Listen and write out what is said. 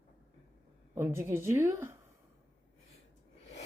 움직이지?